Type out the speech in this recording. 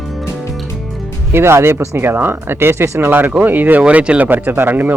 இது அதே பூசணிக்காய் தான். டேஸ்ட் வைஸ் நல்லாயிருக்கும். இது ஒரே செல்லில் பறிச்சது தான், ரெண்டுமே.